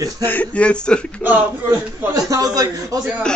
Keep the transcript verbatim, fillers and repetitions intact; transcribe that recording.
Yeah, it's still recording. Oh, of course you're fucking I was like, I was like.